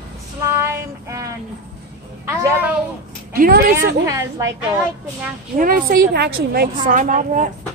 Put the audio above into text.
Slime and Jell-O. You know they say has like a. You know they say you can actually make slime out of that?